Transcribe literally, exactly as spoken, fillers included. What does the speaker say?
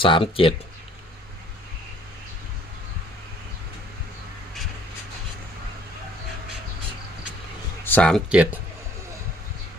สามเจ็ด สามเจ็ด